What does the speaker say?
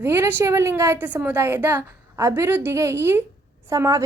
ವೀರಶೈವ ಲಿಂಗಾಯತ ಸಮುದಾಯದ ಅಭಿವೃದ್ಧಿಗೆ ಈ ಸಮಾವೇಶ.